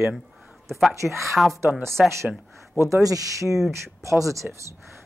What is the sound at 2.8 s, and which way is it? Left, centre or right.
Speech, right.